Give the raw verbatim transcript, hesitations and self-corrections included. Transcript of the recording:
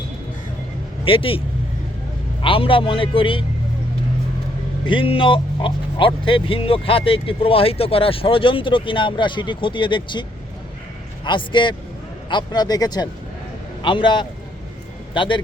এটি আমরা মনে করি ভিন্ন অ- অর্থে ভিন্ন খাতে একটি প্রবাহিত করার ষড়যন্ত্র কিনা আমরা সেটি খতিয়ে দেখছি। আজকে আপনারা দেখেছেন, আমরা তাদের।